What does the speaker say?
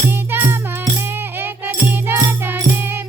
દીધો મને, એક દીધો તને.